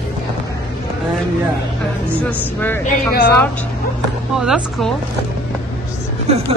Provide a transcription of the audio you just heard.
And yeah, this is where it comes out. Oh, that's cool.